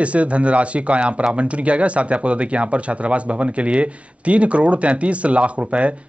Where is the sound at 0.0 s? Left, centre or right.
Right.